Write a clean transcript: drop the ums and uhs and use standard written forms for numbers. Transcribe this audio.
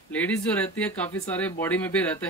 ladies जो रहती है काफी सारे बॉडी में भी रहते